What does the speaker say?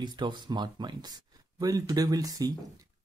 List of Smart Minds. Well, today we'll see